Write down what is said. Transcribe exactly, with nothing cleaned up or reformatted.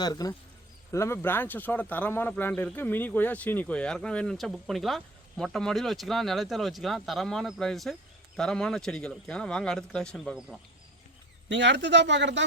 இருக்குன்னு எல்லாமே பிரான்ச்சஸோட தரமான பிளான்ட் இருக்குது. மினி கொய்யா, சீனி கொய்யா யாருக்குன்னா வேணும்னு நினச்சா புக் பண்ணிக்கலாம். மொட்டை மாடியில் வச்சுக்கலாம், நிலத்தில் வச்சுக்கலாம். தரமான பிளான்ட்ஸு, தரமான செடிகள். ஓகேங்களா? வாங்க, அடுத்த கலெக்ஷன் பார்க்க போகலாம். நீங்கள் அடுத்ததாக பார்க்குறது தான்.